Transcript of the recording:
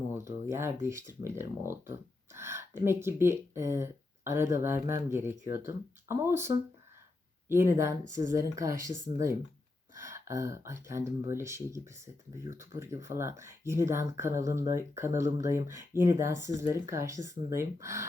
Oldu, yer değiştirmelerim oldu. Demek ki bir arada vermem gerekiyordu. Ama olsun, yeniden sizlerin karşısındayım. Ay kendimi böyle şey gibi hissettim, bir YouTuber gibi falan. Yeniden kanalımdayım. Yeniden sizlerin karşısındayım.